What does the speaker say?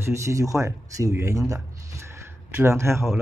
修期就坏，是有原因的。质量太好了。